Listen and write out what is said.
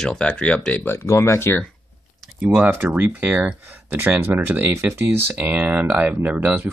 Factory update. But going back here, you will have to repair the transmitter to the A50s, and I have never done this before.